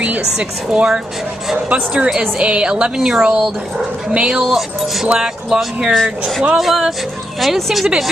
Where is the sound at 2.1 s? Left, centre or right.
Centre.